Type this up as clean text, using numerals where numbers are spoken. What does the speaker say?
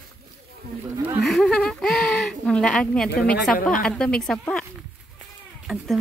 Mang laag mi adto mig sapa, adto mig sapa. Adto.